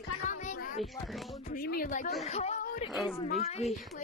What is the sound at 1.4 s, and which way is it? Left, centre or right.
A woman's voice, left.